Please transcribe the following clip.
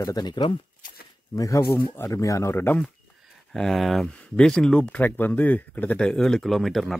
இடத்த நிற்கிறோம். மிகவும் அருமையான ஒரு இடம். Basin loop track வந்து கிட்டத்தட்ட 7 கிலோமீட்டர்.